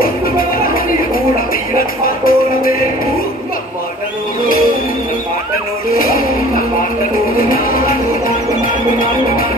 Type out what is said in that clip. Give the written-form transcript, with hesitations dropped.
ಕೂಡ ವೀರತ್ವ ತೋರಬೇಕು. ನಮ್ಮ ಆಟ ನೋಡು, ನಮ್ಮ ಆಟ ನೋಡು, ನಮ್ಮ ಆಟ ನೋಡು, ನಾಡು ನಾಡು ನಾಡು ನಾಡು.